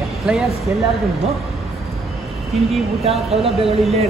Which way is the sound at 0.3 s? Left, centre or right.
Centre.